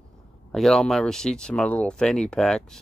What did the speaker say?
I got all my receipts in my little fanny packs.